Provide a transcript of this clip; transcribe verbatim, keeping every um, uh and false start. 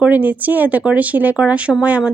করে নিচ্ছি, এতে করে সেলাই করার সময় আমাদের।